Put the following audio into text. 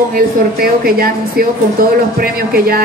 Con el sorteo que ya anunció, con todos los premios que ya